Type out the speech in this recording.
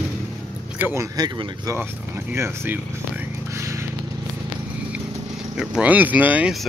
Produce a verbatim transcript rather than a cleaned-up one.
It's got one heck of an exhaust on it. You gotta see this thing. It runs nice.